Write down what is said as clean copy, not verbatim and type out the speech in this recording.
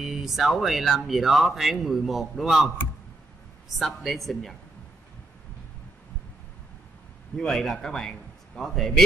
26, 25 gì đó tháng 11 đúng không? Sắp đến sinh nhật. Như vậy là các bạn có thể biết.